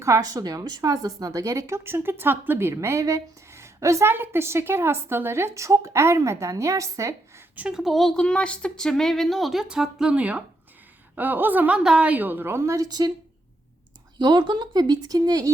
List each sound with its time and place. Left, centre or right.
0.0 s a woman's voice: right
7.7 s a woman's voice: centre; by 12.9 s right
14.2 s speech: right